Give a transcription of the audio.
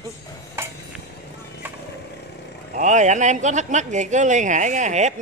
Rồi anh em có thắc mắc gì cứ liên hệ nha Hiệp.